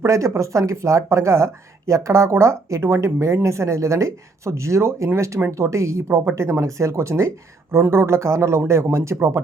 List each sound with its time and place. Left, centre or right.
0.0 s speech: right
6.1 s speech: right
7.8 s speech: right